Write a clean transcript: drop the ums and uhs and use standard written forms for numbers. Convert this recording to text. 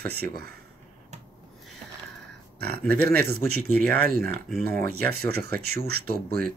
Спасибо. Наверное, это звучит нереально, но я все же хочу, чтобы